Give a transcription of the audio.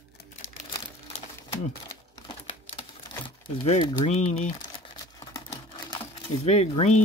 It's very greeny. It's very green.